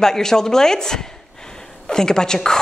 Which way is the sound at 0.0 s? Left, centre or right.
Centre.